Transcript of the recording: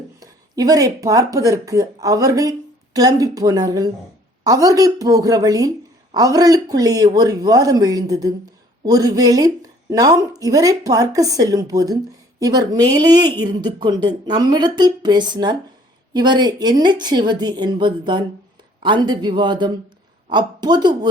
இவரை பார்ப்பதற்கு அவர்கள் கிளம்பி போனார்கள். அவர்கள் போகிற வழியில் அவர்களுக்குள்ளேயே ஒரு விவாதம் எழுந்தது. ஒருவேளை நாம் இவரை பார்க்க செல்லும் போது இவர் மேலேயே இருந்து கொண்டு நம்மிடத்தில் பேசினால் இவரை என்ன செய்வது என்பதுதான் அந்த விவாதம். அப்போது.